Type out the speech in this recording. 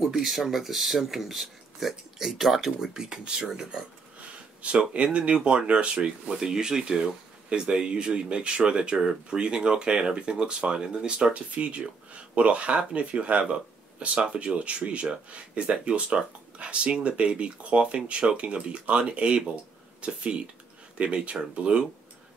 Would be some of the symptoms that a doctor would be concerned about? So in the newborn nursery, what they usually do is they usually make sure that you're breathing okay and everything looks fine, and then they start to feed you. What will happen if you have a esophageal atresia is that you'll start seeing the baby coughing, choking, and be unable to feed. They may turn blue.